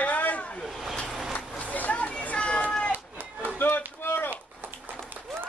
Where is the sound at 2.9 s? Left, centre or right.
Right.